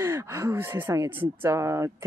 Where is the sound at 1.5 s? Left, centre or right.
Right.